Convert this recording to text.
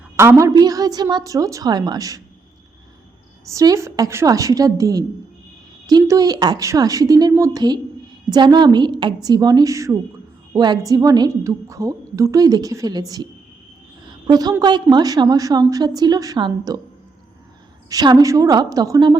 আমার বিয়ে হয়েছে মাত্র 6 মাস, স্রেফ 180টা দিন। কিন্তু এই 180 দিনের মধ্যেই যেন আমি এক জীবনের সুখ ও এক জীবনের দুঃখ দুটোই দেখে ফেলেছি। প্রথম কয়েক মাস আমার সংসার ছিল শান্ত। স্বামী সৌরভ তখন আমাকে